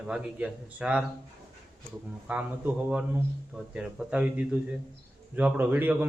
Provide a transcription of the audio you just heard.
વાગી ગયા છે 4. થોડું ઘણું કામ હતું સવારનું, તો અત્યારે પતાવી દીધું છે. જો આપણો વિડીયો ગમે.